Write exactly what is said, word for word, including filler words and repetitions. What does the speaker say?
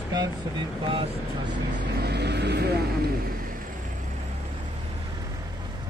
Scarso di paz. Amen.